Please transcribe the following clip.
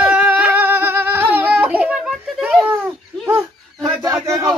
जिंदगी बर्बाद कर दे। अच्छा, अच्छा।